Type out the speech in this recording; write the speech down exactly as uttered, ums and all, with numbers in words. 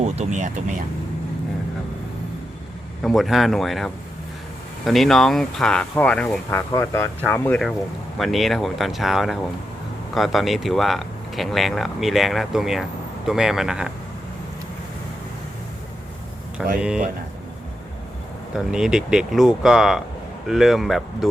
ตัวเมียตัวเมีย นะครับ ทั้งหมด ห้า หน่วยนะครับ ตอนนี้น้องผ่าคลอดนะครับผมผ่าคลอดตอนเช้ามืดนะครับผมวันนี้นะครับผมตอนเช้านะครับผม ก็ตอนนี้ถือว่าแข็งแรงแล้วมีแรงแล้วตัวเมียตัวแม่มันนะฮะ ตอนนี้ ปล่อยนะ ตอนนี้เด็กๆลูกก็เริ่มแบบดู